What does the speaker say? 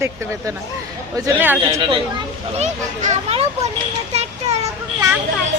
দেখতে পেতে না, ওই জন্যই আর কিছু করিনি। আমারও বোনের মতো একটা ওরকম লাভ আছে।